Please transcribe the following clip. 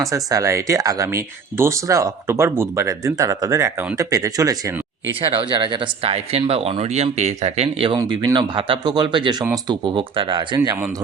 মাসের স্যালারিটি আগামী 2রা অক্টোবর বুধবারের দিন তারা তাদের অ্যাকাউন্টে পেতে চলেছেন। এছাড়াও যারা যারা স্টাইফেন বা অনারিয়াম পেয়ে থাকেন এবং বিভিন্ন ভাতা প্রকল্পে যে সমস্ত উপভোক্তারা আছেন, যেমন ধরুন